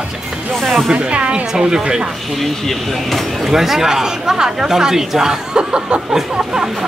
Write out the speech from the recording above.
奖，对，一抽就可以。我运气也不是很好，没关系啦，不好就当自己家。